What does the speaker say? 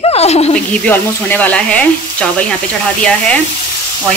घी भी ऑलमोस्ट होने वाला है, चावल यहाँ पे चढ़ा दिया है और।